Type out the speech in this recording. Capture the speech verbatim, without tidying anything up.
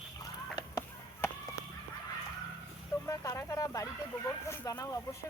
তোমরা কারা কারা বাড়িতে গোবর খড়ি বানাও অবশ্যই।